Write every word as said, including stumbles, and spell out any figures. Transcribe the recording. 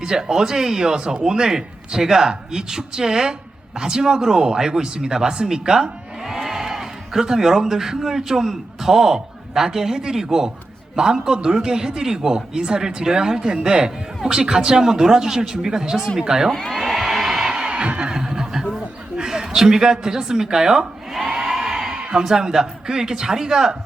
이제 어제에 이어서 오늘 제가 이 축제의 마지막으로 알고 있습니다. 맞습니까? 그렇다면 여러분들 흥을 좀 더 나게 해드리고 마음껏 놀게 해드리고 인사를 드려야 할 텐데 혹시 같이 한번 놀아주실 준비가 되셨습니까요? 준비가 되셨습니까요? 감사합니다. 그 이렇게 자리가.